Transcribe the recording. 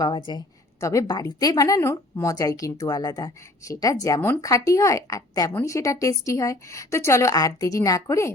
পাওয়া যায়, তবে বাড়িতে বানানোর মজাই কিন্তু আলাদা। সেটা যেমন খাঁটি হয় আর তেমনই সেটা টেস্টি হয়। তো চলো আর দেরি না করে।